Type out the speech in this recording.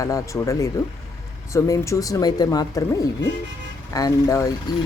చూడలేదు. సో మేము చూసినవైతే మాత్రమే ఇవి. అండ్ ఈ